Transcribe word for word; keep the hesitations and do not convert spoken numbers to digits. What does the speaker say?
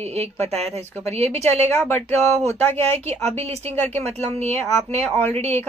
एक बताया था इसके ऊपर, ये भी चलेगा। बट होता क्या है कि अभी लिस्टिंग करके मतलब नहीं है, आपने ऑलरेडी एक।